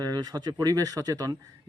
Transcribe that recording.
পরিবেশ সচেতন।